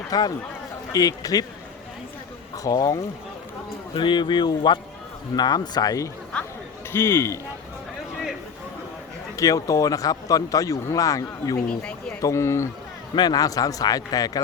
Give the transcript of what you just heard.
ท่านอีกคลิป ของ รีวิววัดน้ำใส ที่ เกียวโตนะครับ ตอนอยู่ข้างล่างอยู่ตรง แม่น้ำสามสายแต่กำ